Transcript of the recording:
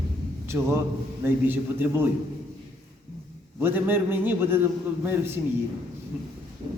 Чого найбільше потребую. Буде мир мені, буде мир в сім'ї.